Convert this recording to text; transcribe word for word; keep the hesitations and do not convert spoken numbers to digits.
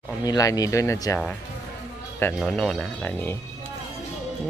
อ๋อมีลายนี้ด้วยนะจ๊ะ แต่ no no นะลายนี้